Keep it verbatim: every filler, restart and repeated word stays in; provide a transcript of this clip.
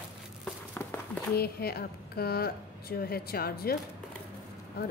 ये है आपका जो है चार्जर। और।